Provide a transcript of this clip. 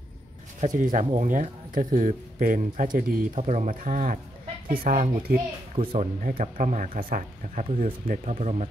พระเจดีย์สามองค์นี้ก็คือเป็นพระเจดีย์พระบรมธาตุที่สร้างอุทิศกุศลให้กับพระมหากษัตริย์นะครับ ก็คือสมเด็จพระบรม